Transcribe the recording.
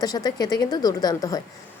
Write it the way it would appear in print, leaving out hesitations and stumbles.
সাথে খেতে কিন্তু দুর্দান্ত হয়।